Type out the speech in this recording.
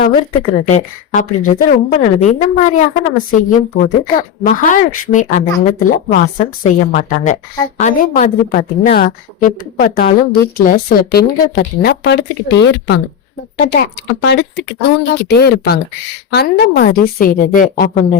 தவிர்த்துக்கிறது அப்படின்றது ரொம்ப நல்லது. இந்த மாதிரியாக நம்ம செய்யும் போது மகாலட்சுமி அந்த நிலத்துல வாசம் செய்ய மாட்டாங்க. அதே மாதிரி பாத்தீங்கன்னா எப்ப பார்த்தாலும் வீட்டுல சில பெண்கள் பாத்தீங்கன்னா படுத்துக்கிட்டே இருப்பாங்க, படுத்துக்கு தூங்கிக்கிட்டே இருப்பாங்க. அந்த மாதிரி செய்யறது அப்படின்றது.